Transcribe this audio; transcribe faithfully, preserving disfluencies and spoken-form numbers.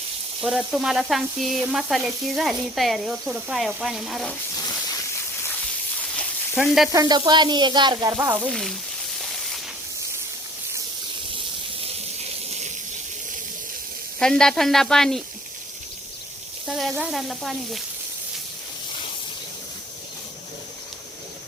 परत तुम्हाला सांगते, मसाल्याची झाली तयारी. हो, थोडं पाया पाणी मारावं. थंड थंड पाणी आहे, गार गार भावा बहिणी. थंडा थंडा पाणी. सगळ्या झाडांना पाणी दे.